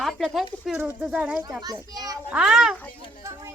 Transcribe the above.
आपल्यात आहे की पेरूचं झाड आहे की आपल्या? आ.